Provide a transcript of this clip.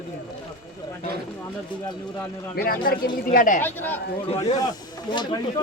మీరు అందరు కిందికి దిగండి.